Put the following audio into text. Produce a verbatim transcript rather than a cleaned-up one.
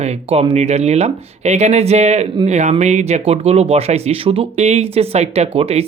কম needle নিলাম। এখানে যে আমি যে কোটগুলো বসাইছি, শুধু এই যে সাইডটা কোট, এই।